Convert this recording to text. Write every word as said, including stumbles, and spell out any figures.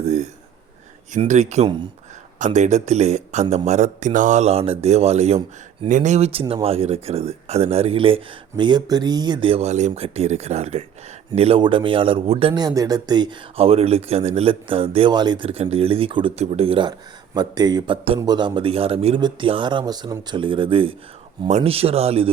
இன்றைக்கும் அந்த இடத்திலே அந்த மரத்தினால் ஆன தேவாலயம் நினைவு சின்னமாக இருக்கிறது. அதன் அருகிலே மிகப்பெரிய தேவாலயம் கட்டியிருக்கிறார்கள். நில உடைமையாளர் உடனே அந்த இடத்தை அவர்களுக்கு அந்த நில தேவாலயத்திற்கென்று எழுதி கொடுத்து விடுகிறார். மத்தேயு பத்தொன்பதாம் அதிகாரம் இருபத்தி ஆறாம் வசனம் சொல்கிறது, மனுஷரால் இது.